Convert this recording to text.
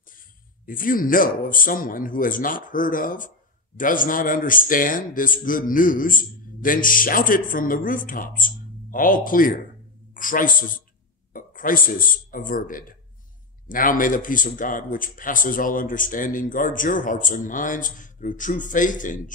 If you know of someone who has not heard of, does not understand this good news, then shout it from the rooftops. All clear. Crisis averted. Now may the peace of God, which passes all understanding, guard your hearts and minds through true faith in